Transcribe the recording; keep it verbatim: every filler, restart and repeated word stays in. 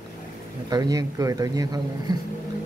Tự nhiên, cười tự nhiên hơn.